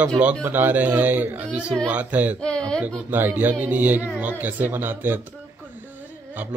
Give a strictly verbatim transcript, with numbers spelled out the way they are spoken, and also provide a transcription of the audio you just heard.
Vlog बना रहे हैं, अभी शुरुआत है, अपने को उतना आइडिया भी नहीं है कि व्लॉग कैसे बनाते हैं। तो आप।